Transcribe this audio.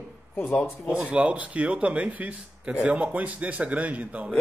Com os laudos que você... Com os laudos que eu também fiz. Quer dizer, é uma coincidência grande então, né?